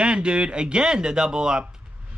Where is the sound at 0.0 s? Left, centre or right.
Right.